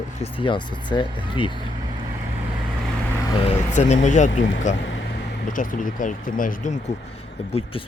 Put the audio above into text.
Християнство — це гріх. Це не моя думка, бо часто люди кажуть: "Ти маєш думку, будь при